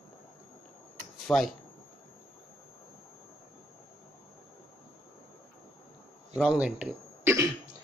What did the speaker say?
5. Wrong entry.